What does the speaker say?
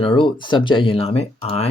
ကျွန်တော်တို့ subject အရင်လာမယ်။ I.